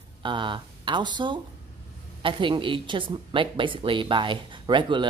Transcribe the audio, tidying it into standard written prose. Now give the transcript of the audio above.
Also, I think it just make basically by regular.